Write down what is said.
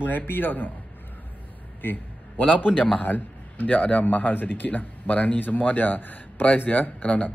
Pun happy tau tengok. Okay. Walaupun dia mahal, dia ada mahal sedikit lah. Barang ni semua dia price dia kalau nak.